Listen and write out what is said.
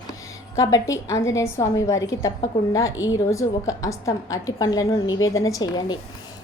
కాబట్టి ఆంజనేయ స్వామి వారికి తప్పకుండా ఈరోజు ఒక హస్తం అరటి పండ్లను నివేదన చేయండి.